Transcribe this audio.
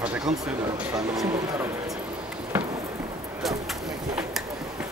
Pode acontecer, não é? Está no...